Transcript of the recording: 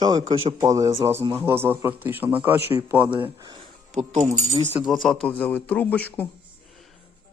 Короче, падає зразу на глазах практично, накачує і падає. Потім з 220 взяли трубочку.